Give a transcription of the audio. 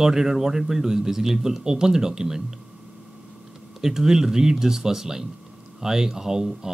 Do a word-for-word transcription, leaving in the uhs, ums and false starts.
Reader, what it will do is basically it will open the document. It will read this first line, hi, how